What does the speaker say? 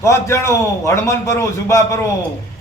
તો જ જણું હડમન પરું, સુબા પરું.